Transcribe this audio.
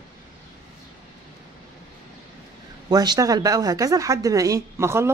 وهشتغل بقى وهكذا لحد ما إيه ما اخلص.